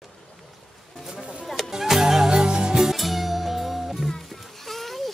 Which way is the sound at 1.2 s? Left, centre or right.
Right.